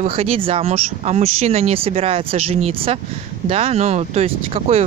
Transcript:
Выходить замуж, а мужчина не собирается жениться, да, ну, то есть какой